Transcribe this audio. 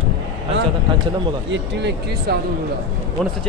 Qanchadan bo'ladi? 7200 savdo bo'ladi. Bunisichi?